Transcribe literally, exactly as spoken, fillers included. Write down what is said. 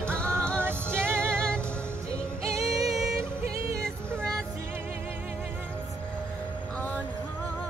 Are standing in His presence on.